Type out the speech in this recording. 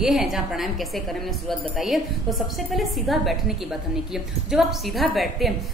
ये है जहां प्राणायाम कैसे करें हमने शुरुआत बताई है। तो सबसे पहले सीधा बैठने की बात हमने की है। जब आप सीधा बैठते हैं।